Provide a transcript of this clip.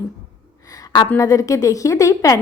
আপনাদেরকে দেখিয়ে দিই।